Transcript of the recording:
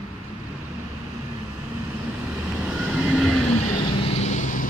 (no speech)